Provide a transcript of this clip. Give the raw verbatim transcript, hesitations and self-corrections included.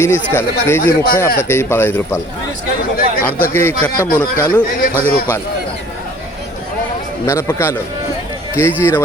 బీనీస్కాయలు KG ముప్పై, అర్ధ KG పదహైదు రూపాయలు. అర్ధ కేజీ కట్ట మునక్కాయలు పది రూపాయలు. మిరపకాయలు కేజీ ఇరవై.